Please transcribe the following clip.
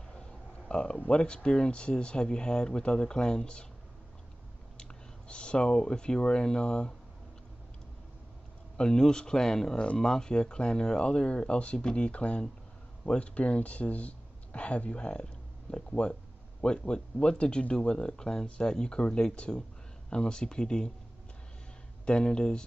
What experiences have you had with other clans? So if you were in a news clan or a mafia clan or other LCPD clan, what experiences have you had? Like what did you do with other clans that you could relate to on LCPD? Then it is,